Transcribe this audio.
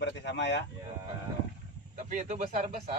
Berarti sama ya. Ya. Tapi itu besar-besar.